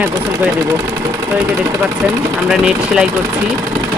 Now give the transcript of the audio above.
গোসল করে দেবো। তো এই যে দেখতে পাচ্ছেন আমরা নেট সেলাই করছি।